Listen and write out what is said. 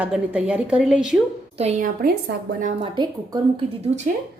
આગળની તૈયારી કરી લઈશું. તો અહીંયા આપણે શાક બનાવવા માટે કુકર મૂકી દીધું છે.